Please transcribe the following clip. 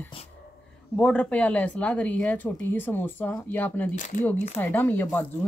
Border पे या less लाग रही है, छोटी ही समोसा, या आपने दिखती होगी, साइडा में ये बाजू।